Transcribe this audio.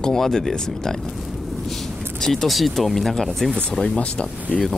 こまでですみたいな。チートシートを見ながら全部揃いましたっていうの。